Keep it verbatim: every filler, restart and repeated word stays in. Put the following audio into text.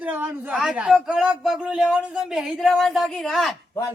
રહેવાનું છે આખી આજ તો કડક પગલું લેવાનું છે, બેહી જ રહેવાનું છે આખી રાત.